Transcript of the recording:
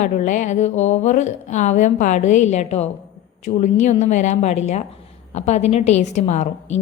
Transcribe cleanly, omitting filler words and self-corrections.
പാടുള്ളേ. അത് ഓവർ ആവാൻ പാടുകയില്ല കേട്ടോ, ചുളുങ്ങിയൊന്നും വരാൻ പാടില്ല. അപ്പോൾ അതിന് ടേസ്റ്റ് മാറും.